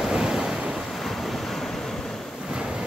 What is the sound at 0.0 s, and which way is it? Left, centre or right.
Waves, centre.